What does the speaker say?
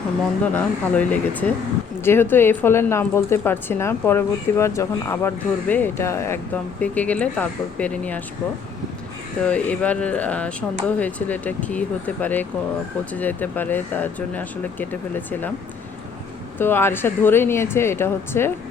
মন্দ না, ভালোই লেগেছে। যেহেতু এই ফলের নাম বলতে পারছি না, পরবর্তীবার যখন আবার ধরবে এটা একদম পেকে গেলে তারপর পেরে নিয়ে আসবো। তো এবার সন্দেহ হয়েছিল এটা কি হতে পারে, পচে যেতে পারে, তার জন্য আসলে কেটে ফেলেছিলাম। তো আরিশা ধরেই নিয়েছে এটা হচ্ছে।